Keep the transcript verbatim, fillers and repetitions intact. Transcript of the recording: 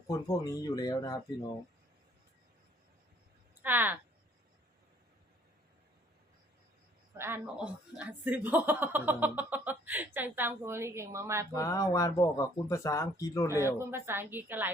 คนพวกนี้อยู่แล้วนะครับ พี่น้อง ค่ะ อ่านบ่ออกอ่านซื้อบ่ออก จังตามคุณนี่เก่งมากๆ ว้าววานบอกกับคุณภาษาอังกฤษรวดเร็ว คุณภาษาอังกฤษก็หลาย